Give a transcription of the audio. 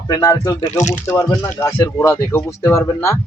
আপনি নারকেল দেখেও বুঝতে পারবেন না, গাছের গোড়া দেখেও বুঝতে পারবেন না।